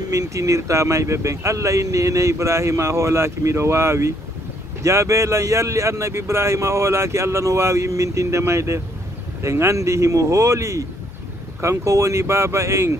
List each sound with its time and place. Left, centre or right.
0.1 s speech: right